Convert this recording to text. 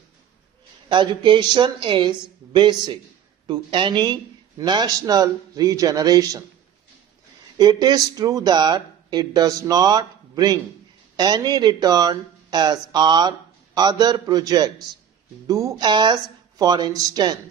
Education is basic to any national regeneration. It is true that it does not bring any return as our other projects do, as for instance.